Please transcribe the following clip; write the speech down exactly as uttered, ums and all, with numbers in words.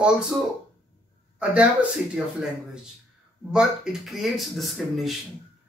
Also a diversity of language, but it creates discrimination.